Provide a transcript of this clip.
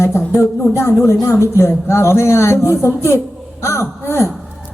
จากเดิมนู่นด้านนู้นเลยหน้ามิกเลย ขอเพลงอะไร คุณพี่สมจิต อ้าว เออ